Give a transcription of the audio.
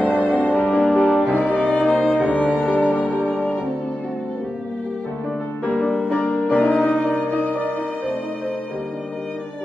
(no speech)